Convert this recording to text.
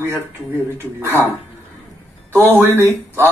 We have to every 2 years. हाँ, तो हुई नहीं।